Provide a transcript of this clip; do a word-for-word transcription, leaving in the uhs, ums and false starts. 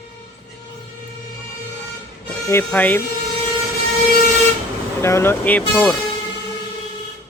এ five, এটা হলো এ four.